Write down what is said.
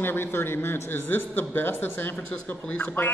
Every 30 minutes. Is this the best that San Francisco Police Department?